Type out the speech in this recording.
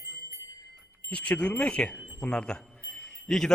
Hiçbir şey duyulmuyor ki bunlarda. İyi ki de.